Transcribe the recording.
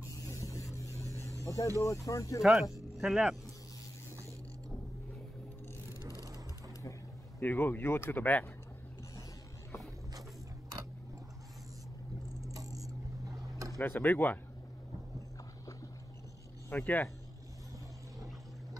Okay, Lewis, turn to the left. Turn left. You go to the back. That's a big one. Okay.